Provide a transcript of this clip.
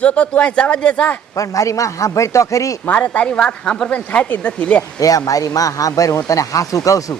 જો તો તું અહીં જવા દે, જા. પણ મારી માં, હાંભળ તો ખરી. મારે તારી વાત સાંભળવાની થતી જ નથી, લે. એ મારી માં, હાંભળ, હું તને હાસુ કહું છું.